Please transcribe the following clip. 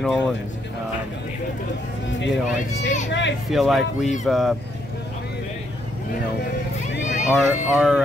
And you know, I just feel like we've, you know, our